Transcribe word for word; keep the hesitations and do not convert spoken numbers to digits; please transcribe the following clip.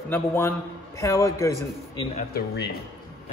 Number one, power goes in, in at the rear.